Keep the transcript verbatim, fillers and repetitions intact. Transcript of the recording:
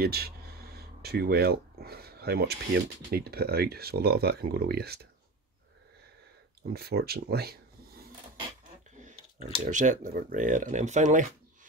Too well how much paint you need to put out, so a lot of that can go to waste, unfortunately. And there's it, they went red. And then finally,